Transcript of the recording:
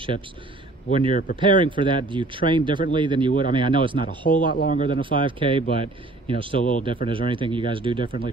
When you're preparing for that, do you train differently than you would? I mean, I know it's not a whole lot longer than a 5K, but still a little different. Is there anything you guys do differently?